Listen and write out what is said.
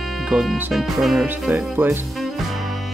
Golden St. Kroner place.